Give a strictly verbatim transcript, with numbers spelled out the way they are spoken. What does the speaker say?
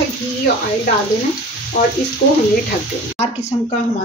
घी या ऑयल डाल देना और इसको हमने ढक देना। हर किस्म का हमारा।